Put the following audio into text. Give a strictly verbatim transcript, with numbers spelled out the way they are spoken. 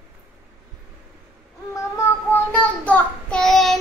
মামা কোনো ডক্টরের।